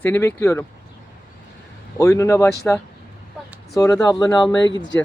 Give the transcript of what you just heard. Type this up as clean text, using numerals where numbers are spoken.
Seni bekliyorum. Oyununa başla. Sonra da ablanı almaya gideceğiz.